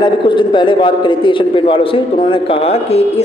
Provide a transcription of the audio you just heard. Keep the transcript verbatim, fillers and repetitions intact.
अभी कुछ दिन पहले बात करी थी एशियन पेंट वालों से, तो उन्होंने कहा कि।